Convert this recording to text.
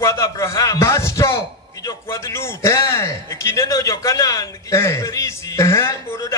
Jokwadh Abraham Basto gi jokwadh Lut. E kindeno jo-Kanaan gi jo-Perizi ne pod odak.